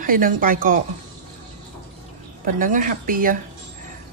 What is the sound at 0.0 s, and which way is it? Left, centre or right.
Speech, right.